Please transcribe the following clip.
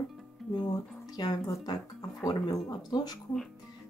Вот, я вот так оформил обложку.